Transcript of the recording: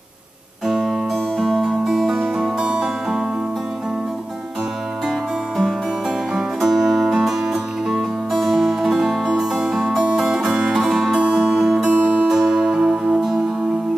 (no speech)